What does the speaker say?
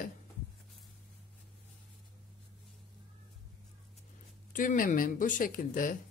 Düğmemi bu şekilde.